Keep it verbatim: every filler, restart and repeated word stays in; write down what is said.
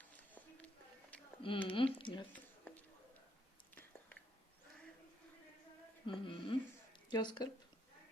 Hmm, evet. Hmm. Göz kırp.